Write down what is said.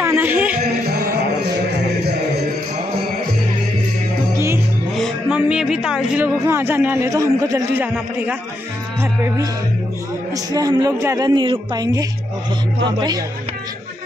आना है क्योंकि मम्मी अभी ताऊजी लोगों को वहाँ जाने वाले हैं, तो हमको जल्दी जाना पड़ेगा घर पे भी, इसलिए हम लोग ज़्यादा नहीं रुक पाएंगे वहाँ पे।